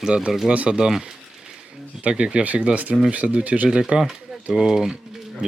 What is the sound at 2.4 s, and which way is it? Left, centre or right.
Speech, right.